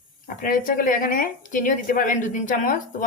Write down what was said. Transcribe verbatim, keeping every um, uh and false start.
আপনার ইচ্ছা করলে এখানে চিনিও দিতে পারবেন দু তিন চামচ। তো।